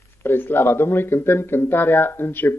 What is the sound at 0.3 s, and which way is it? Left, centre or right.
Speech, left.